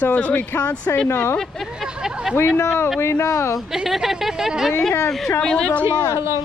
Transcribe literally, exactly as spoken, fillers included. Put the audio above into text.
So as we can't say no, we know, we know. We have traveled a We lived here lot. A long.